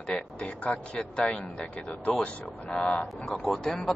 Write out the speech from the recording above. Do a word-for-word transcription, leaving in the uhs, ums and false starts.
で出かけたいんだけど、どうしようかな。なんか御殿場。